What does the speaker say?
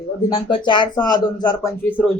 दिनांक 4/6/2025 रोजी.